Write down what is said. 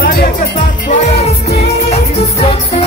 तालियों के साथ स्वागत।